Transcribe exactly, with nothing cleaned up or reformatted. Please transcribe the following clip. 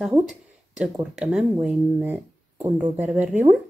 ጥቁር ቅመም ወይም ቁንዶ በርበሬውን።